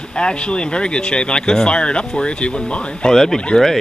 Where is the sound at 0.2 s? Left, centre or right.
Left.